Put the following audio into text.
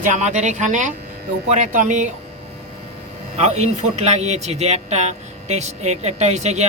যে আমাদের এখানে উপরে তো আমি ইনপুট লাগিয়েছি, যে একটা টেস্ট, একটা হয়েছে গিয়ে।